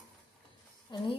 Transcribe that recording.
आणि.